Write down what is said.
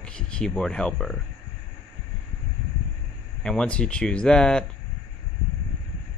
Keyboard Helper. And once you choose that,